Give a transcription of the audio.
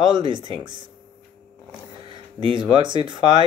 All these things. These worksheet 5.